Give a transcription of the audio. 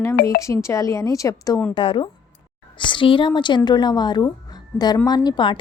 వీక్షించాలి అని చెప్తూ ఉంటారు. శ్రీరామచంద్రుల వారు ధర్మాన్ని.